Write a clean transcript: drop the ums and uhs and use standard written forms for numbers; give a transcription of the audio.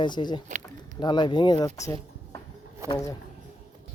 হয়েছে, যে ঢালাই ভেঙে যাচ্ছে। এই যে।